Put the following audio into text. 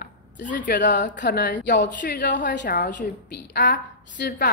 就是觉得可能有趣就会想要去比啊，失败。